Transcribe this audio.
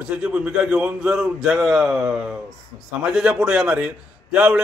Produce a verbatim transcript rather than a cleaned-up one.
पक्षाची भूमिका घेऊन जर जग समाजाच्या पुढे येणार आहे त्यावेळेस.